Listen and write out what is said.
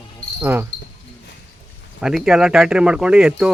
ಹಾಂ, ಅದಕ್ಕೆ ಎಲ್ಲ ಟ್ಯಾಕ್ಟ್ರಿ ಮಾಡ್ಕೊಂಡು ಎತ್ತು.